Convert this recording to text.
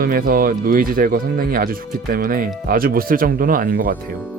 에서 노이즈 제거 성능이 아주 좋기 때문에 아주 못 쓸 정도는 아닌 것 같아요.